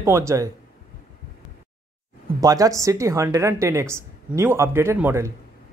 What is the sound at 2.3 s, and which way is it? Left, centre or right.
Speech, centre.